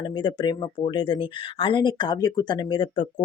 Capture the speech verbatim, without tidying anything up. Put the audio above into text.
మీద ప్రేమ పోలేదని, అలానే కావ్యకు తన మీద.